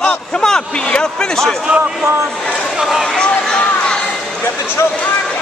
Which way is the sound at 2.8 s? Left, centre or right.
Centre.